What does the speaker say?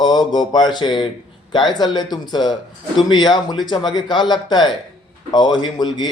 ओ गोपाळ शेठ, काय चाललंय तुमचं? तुम्ही या मुलीच्या मागे का लागताय? अहो, ही मुलगी.